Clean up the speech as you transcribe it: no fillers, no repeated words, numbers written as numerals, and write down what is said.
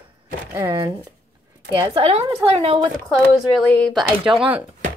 And yeah, so I don't want to tell her no with the clothes really, but I don't want